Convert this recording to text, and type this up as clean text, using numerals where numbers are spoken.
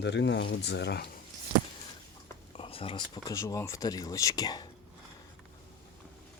Дарина Гудзера. Зараз покажу вам в тарілочки.